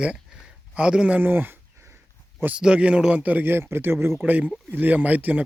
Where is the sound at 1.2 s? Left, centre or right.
Right.